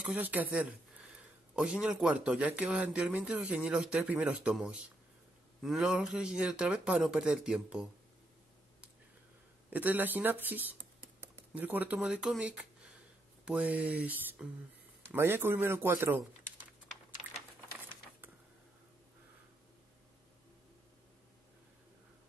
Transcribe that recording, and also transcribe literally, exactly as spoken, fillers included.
Cosas que hacer. Os enseño el cuarto, ya que anteriormente os enseñé los tres primeros tomos. No los enseñé otra vez para no perder tiempo. Esta es la sinapsis del cuarto tomo de cómic. Pues... Maníaco número cuatro.